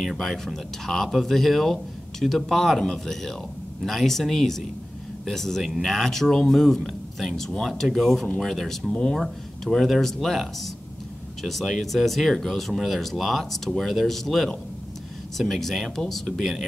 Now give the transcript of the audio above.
Your bike from the top of the hill to the bottom of the hill. Nice and easy. This is a natural movement. Things want to go from where there's more to where there's less. Just like it says here, it goes from where there's lots to where there's little. Some examples would be an